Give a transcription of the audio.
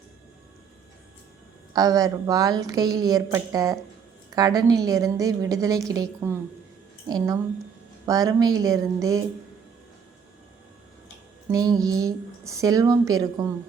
அவர் வாழ்க்கையில் ஏற்பட்ட கடனிலிருந்து விடுதலை கிடைக்கும். இன்னும் வறுமையிலிருந்து நீங்கி செல்வம் பெருகும்.